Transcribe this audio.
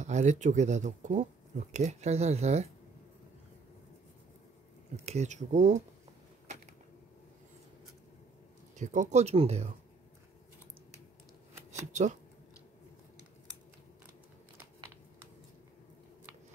아래쪽에다 넣고 이렇게 살살살 이렇게 해주고 이렇게 꺾어주면 돼요. 쉽죠?